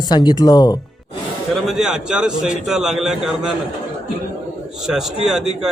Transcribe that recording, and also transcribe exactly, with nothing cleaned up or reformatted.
सांगितलं. खरं म्हणजे आचारसंहिता लागल्या कारणानं शासकीय अधिकारी.